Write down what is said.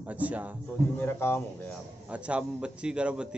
अच्छा। तो जी मेरा काम हो गया अब। अच्छा, अब बच्ची गर्भवती।